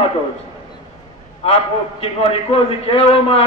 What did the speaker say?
Από κοινωνικό δικαίωμα.